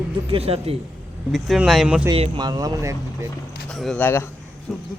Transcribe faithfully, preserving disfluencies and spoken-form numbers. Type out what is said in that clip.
দুঃখের সাথে। ভিতরে নাই মশে মারলাম এক জায়গা।